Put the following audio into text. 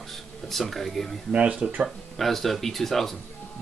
That some guy gave me. Mazda truck. Mazda B2000.